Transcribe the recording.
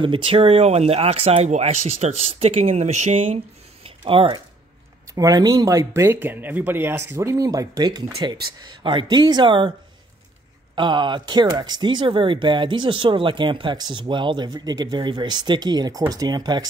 The material and the oxide will actually start sticking in the machine. All right. What I mean by bacon, everybody asks, what do you mean by baking tapes? All right, these are Carex. These are very bad. These are sort of like Ampex as well. They get very, very sticky. And of course, the Ampex